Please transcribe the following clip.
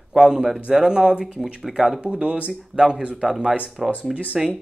Qual o número de 0 a 9, que multiplicado por 12 dá um resultado mais próximo de 100?